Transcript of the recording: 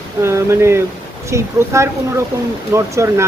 মানে সেই প্রথার কোনো রকম নড়চড় না।